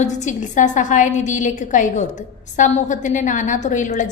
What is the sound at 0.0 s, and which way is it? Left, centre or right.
A woman's voice, left.